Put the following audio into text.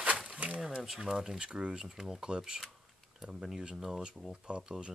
And then some mounting screws and some little clips. Haven't been using those, but we'll pop those in.